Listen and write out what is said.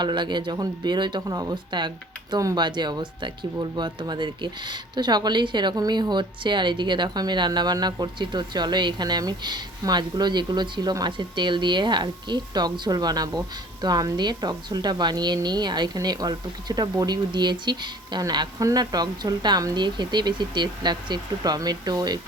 ভালো লাগে। যখন বেরোয় তখন অবস্থা একদম বাজে অবস্থা, কি বলবো আর তোমাদেরকে। তো সকলেই সেরকমই হচ্ছে। আর এদিকে দেখো আমি রান্নাবান্না করছি। তো চলো এখানে আমি মাছগুলো যেগুলো ছিল মাছের তেল দিয়ে আর কি টক ঝোল বানাবো। তো আম দিয়ে টক ঝোলটা বানিয়ে নিই। আর এখানে অল্প কিছুটা বড়িও দিয়েছি, কারণ এখন না টক ঝোলটা আম দিয়ে খেতেই বেশি টেস্ট লাগছে। একটু টমেটো,